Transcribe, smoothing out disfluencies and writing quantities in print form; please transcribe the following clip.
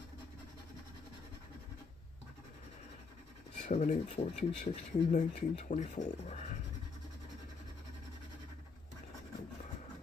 7, 8, 14, 16, 19, 24. Nope.